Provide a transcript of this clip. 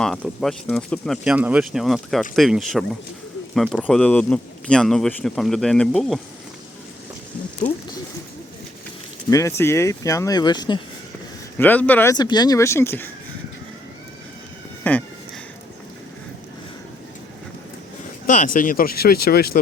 А, тут, бачите, наступна п'яна вишня, вона така активніша, бо ми проходили одну п'яну вишню, там людей не було. Ну, тут, біля цієї п'яної вишні, вже збираються п'яні вишеньки. Хе. Так, сьогодні трошки швидше вийшли.